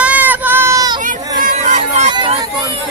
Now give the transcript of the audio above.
El pueblo está.